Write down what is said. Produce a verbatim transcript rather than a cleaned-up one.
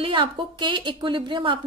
आपको के इक्विलिब्रियम आपने।